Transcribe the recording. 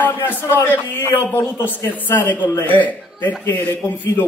Mi ascolti, io ho voluto scherzare con lei, perché le confido.